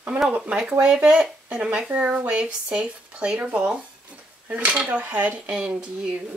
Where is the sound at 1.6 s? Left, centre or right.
Centre.